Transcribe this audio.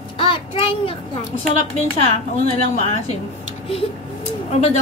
Oh, try nyo, guys. Masarap din siya. Una lang maasim. Ano ba?